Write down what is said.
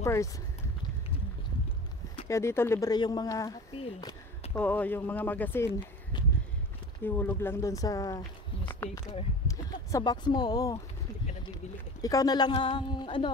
Papers. Kaya dito libre yung mga Appeal. Oo, yung mga magazine. Ihulog lang doon sa newspaper. Sa box mo, oo. Hindi ka na bibili. Ikaw na lang ang ano.